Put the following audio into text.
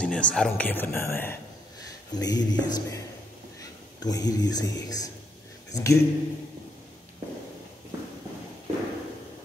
I don't care for none of that. I'm the hideous man. Doing hideous things. Let's get it.